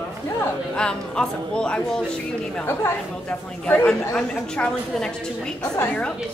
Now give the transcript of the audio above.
Yeah. Awesome. Well, I will shoot you an email. Okay. And we'll definitely get. Great. I'm traveling for the next 2 weeks in Europe.